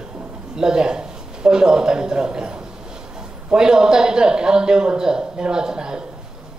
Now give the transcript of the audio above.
ल जा, पहिलो हप्ताभित्र कानुन, पहिलो हप्ताभित्र कानुन देऊ भन्छ निर्वाचन आयोग।